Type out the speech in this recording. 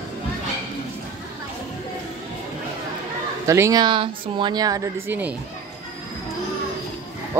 Telinga semuanya ada di sini.